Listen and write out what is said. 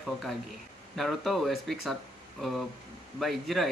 Hokage. Naruto was picked up by Jiraiya.